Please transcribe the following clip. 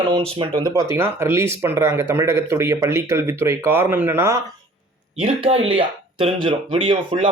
Announcement வந்து பார்த்தீங்கன்னா release பண்ணுறாங்க தமிழகத்துடைய பள்ளிக்கல்வித்துறை. காரணம் என்னன்னா, இருக்கா இல்லையா தெரிஞ்சிடும். வீடியோவை ஃபுல்லாக.